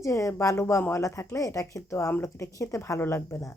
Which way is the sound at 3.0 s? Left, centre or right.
Left.